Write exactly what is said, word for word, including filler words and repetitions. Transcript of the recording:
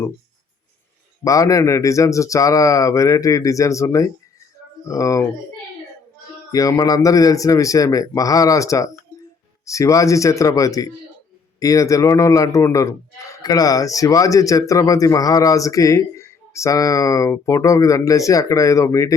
బాగానే ఉన్నాయి డిజైన్స్, చాలా వెరైటీ డిజైన్స్ ఉన్నాయి. ఇక మనందరికీ తెలిసిన విషయమే, మహారాష్ట్ర శివాజీ ఛత్రపతి, ఈయన తెలియని వాళ్ళు అంటూ ఉండరు. ఇక్కడ శివాజీ ఛత్రపతి మహారాజుకి ఫోటోకి దండలేసి అక్కడ ఏదో మీటింగ్.